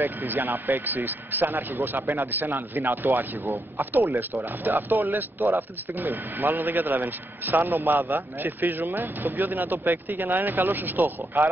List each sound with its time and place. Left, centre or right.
0.0 s speech: right